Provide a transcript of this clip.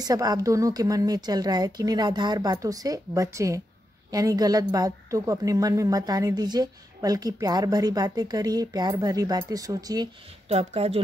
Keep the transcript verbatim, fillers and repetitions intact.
सब आप दोनों के मन में चल रहा है कि निराधार बातों से बचें, यानी गलत बातों को अपने मन में मत आने दीजिए, बल्कि प्यार भरी बातें करिए, प्यार भरी बातें सोचिए, तो आपका जो।